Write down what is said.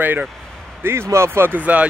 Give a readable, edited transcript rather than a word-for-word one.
These motherfuckers